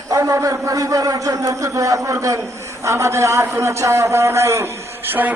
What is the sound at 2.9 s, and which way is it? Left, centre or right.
A man's voice, right.